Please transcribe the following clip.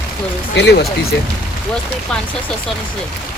કેટલી વસ્તી છે? વસ્તી 500-600ની છે.